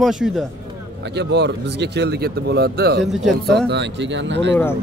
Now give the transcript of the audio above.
Bosh uyda. Aka bor, bizga keldi ketdi bo'ladi-da. Keldi ketdi. Kelgandan bo'laveradi.